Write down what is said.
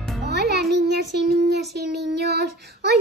Hola, niñas y niñas y niños. Hoy